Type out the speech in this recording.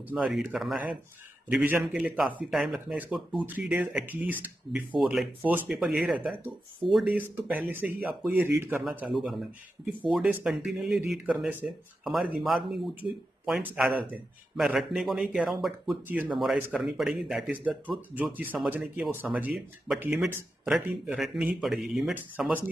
उतना रीड करना है। रिवीजन के लिए काफ़ी टाइम रखना है इसको, 2-3 days at least before, like first paper यही रहता है, तो 4 डेज तो पहले से ही आपको ये रीड करना चालू करना है, क्योंकि 4 days continually read करने से हमारे दिमाग में वो जो पॉइंट्स आ जाते हैं। मैं रटने को नहीं कह रहा हूँ, बट कुछ चीज़ मेमोराइज करनी पड़ेगी, that is the truth. जो चीज़ समझने की है वो समझिए, बट लिमिट्स रटनी ही पड़ेगी, लिमिट्स समझनी।